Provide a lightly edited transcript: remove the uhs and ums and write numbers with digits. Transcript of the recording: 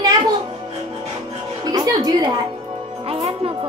Apple. You can still do that. I have no.